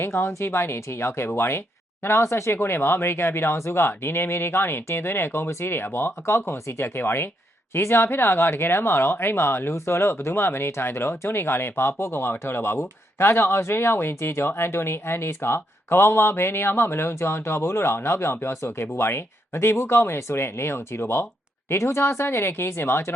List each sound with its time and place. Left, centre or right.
0.0 s speech: left